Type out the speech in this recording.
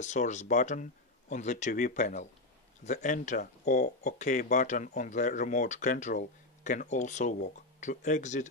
Source button on the TV panel. The Enter or OK button on the remote control can also work. To exit